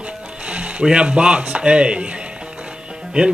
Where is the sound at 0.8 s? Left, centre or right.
Right.